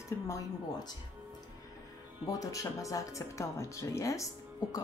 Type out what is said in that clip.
W tym moim błocie. Błoto trzeba zaakceptować, że jest.